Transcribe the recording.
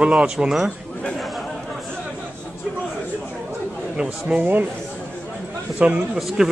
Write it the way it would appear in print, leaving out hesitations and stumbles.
A large one there. Another small one. Let's give